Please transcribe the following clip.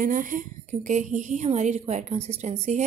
है, क्योंकि यही हमारी रिक्वायर्ड कंसिस्टेंसी है।